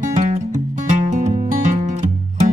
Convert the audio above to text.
(no speech)